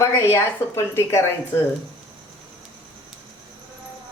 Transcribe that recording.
बघा, हे असं पलटी करायचं.